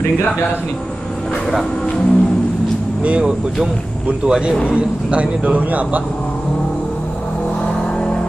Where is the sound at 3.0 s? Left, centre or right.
Right.